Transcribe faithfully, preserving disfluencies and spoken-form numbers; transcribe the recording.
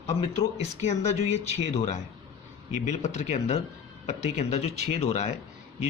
अब मित्रों, इसके अंदर जो ये छेद हो रहा है, ये बेलपत्र के अंदर, पत्ते के अंदर जो छेद हो रहा है, ये।